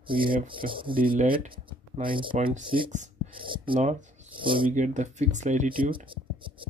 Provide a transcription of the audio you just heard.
We have the lat 9.6 north, so we get the fixed latitude.